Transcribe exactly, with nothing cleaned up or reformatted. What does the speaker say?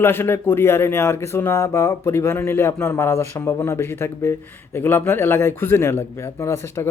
আসলে কুরিয়ারে নেওয়ার কিছু না, বা পরিবহনে নিলে আপনার মারা যাওয়ার সম্ভাবনা বেশি থাকবে। এগুলো আপনার এলাকায় খুঁজে নেওয়া লাগবে। আপনারা চেষ্টা।